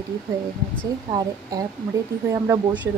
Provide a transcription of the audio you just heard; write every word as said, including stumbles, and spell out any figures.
Ready হয়ে গেছে, আর ready হয়ে আমরা বসে।